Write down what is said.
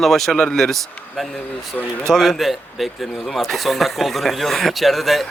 Başarılar dileriz. Ben de bir sorayım. Tabii. Ben de beklemiyordum. Artık son dakika olduğunu biliyordum. İçeride de.